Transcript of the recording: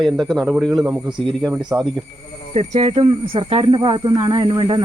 എന്തൊക്കെ നടപടികൾ നമുക്ക് സ്വീകരിക്കാൻ വേണ്ടി സാധിക്കും? തീർച്ചയായിട്ടും സർക്കാരിന്റെ ഭാഗത്തു നിന്നാണ് അതിന് വേണ്ട.